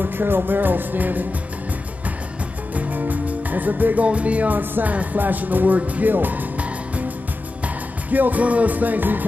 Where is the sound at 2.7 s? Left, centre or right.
Right.